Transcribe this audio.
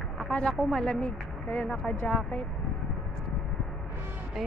Akala ko malamig, kaya naka-jacket.